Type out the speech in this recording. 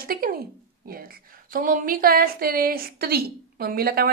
असते की नाही? Yes. So mummy काय असते रे? स्त्री. मम्मीला काय?